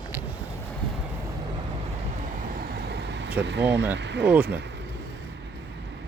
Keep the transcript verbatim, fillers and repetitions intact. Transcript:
Czerwone, różne.